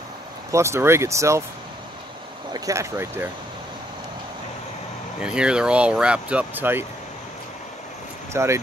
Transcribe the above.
Plus the rig itself. A lot of cash right there. And here they're all wrapped up tight. That's how they